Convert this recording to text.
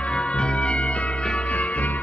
(no speech)